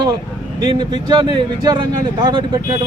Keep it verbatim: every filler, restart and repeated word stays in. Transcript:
దీన్ని విద్యాన్ని విద్యారంగాన్ని తాకట్టు పెట్టినటువంటి.